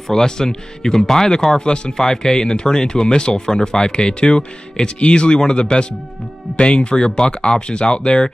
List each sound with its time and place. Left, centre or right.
0.1 s speech: centre